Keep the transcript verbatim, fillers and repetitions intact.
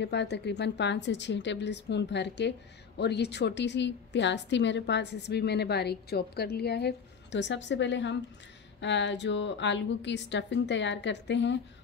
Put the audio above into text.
मेरे पास तकरीबन पाँच से छः टेबल स्पून भर के, और ये छोटी सी प्याज थी मेरे पास, इसे भी मैंने बारीक चॉप कर लिया है। तो सबसे पहले हम जो आलू की स्टफिंग तैयार करते हैं।